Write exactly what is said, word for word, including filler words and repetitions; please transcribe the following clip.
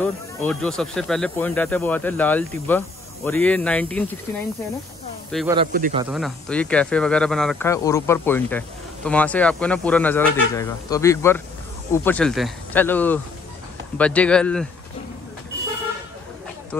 और जो सबसे पहले पॉइंट आता है वो आता है लाल टिब्बा, और ये nineteen sixty nine से है ना। तो एक बार आपको दिखाता हूँ ना। तो ये कैफ़े वगैरह बना रखा है और ऊपर पॉइंट है, तो वहाँ से आपको ना पूरा नज़ारा दिख जाएगा। तो अभी एक बार ऊपर चलते हैं, चलो बच्चे गर्ल। तो।